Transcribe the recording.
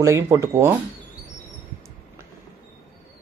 போட்டுக்குவோம்.